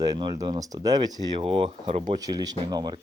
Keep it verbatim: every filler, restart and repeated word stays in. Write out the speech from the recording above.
нуль дев'яносто дев'ять і його робочий лічний номер.